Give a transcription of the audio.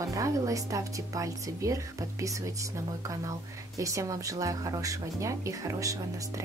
Понравилось, ставьте пальцы вверх, подписывайтесь на мой канал. Я всем вам желаю хорошего дня и хорошего настроения.